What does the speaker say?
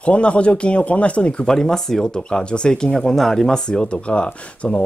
こんな補助金をこんな人に配りますよとか、助成金がこんなんありますよとか、その